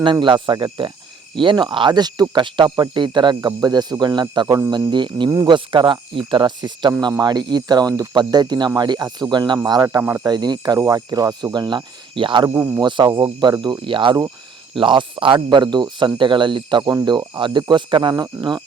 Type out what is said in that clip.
ನಂಗೆ ಲಾಸ್ ಆಗುತ್ತೆ. ಏನು ಆದಷ್ಟು ಕಷ್ಟಪಟ್ಟು ಈ ಥರ ಗಬ್ಬದ ಹಸುಗಳನ್ನ ತಗೊಂಡು ಬಂದು ನಿಮಗೋಸ್ಕರ ಈ ಥರ ಸಿಸ್ಟಮ್ನ ಮಾಡಿ, ಈ ಥರ ಒಂದು ಪದ್ಧತಿನ ಮಾಡಿ ಹಸುಗಳನ್ನ ಮಾರಾಟ ಮಾಡ್ತಾಯಿದ್ದೀನಿ. ಕರು ಹಾಕಿರೋ ಹಸುಗಳನ್ನ ಯಾರಿಗೂ ಮೋಸ ಹೋಗಬಾರ್ದು, ಯಾರೂ ಲಾಸ್ ಆಗಬಾರ್ದು ಸಂತೆಗಳಲ್ಲಿ ತಗೊಂಡು. ಅದಕ್ಕೋಸ್ಕರ ನಾನು.